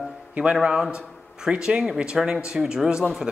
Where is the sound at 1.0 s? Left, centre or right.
Centre.